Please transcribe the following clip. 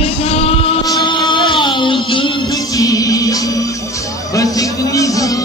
बस एक।